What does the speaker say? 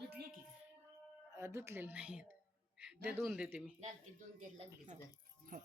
धुतले की? धुतलेलं नाही आहेत ते, धुवून देते मी. घालते, दोन तेल लागलीच. हो.